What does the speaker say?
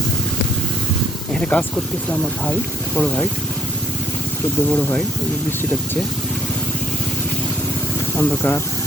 এখানে কাজ করতেছে আমার ভাই, বড় ভাই, সদ্য বড় ভাই। এই যে বৃষ্টি ছিটাচ্ছে, অন্ধকার।